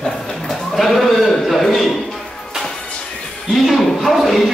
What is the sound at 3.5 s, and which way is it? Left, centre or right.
Music, centre.